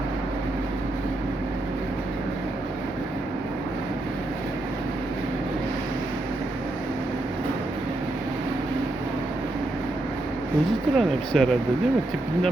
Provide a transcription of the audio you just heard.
Hızlı tren hepsi herhalde değil mi? Tipinden.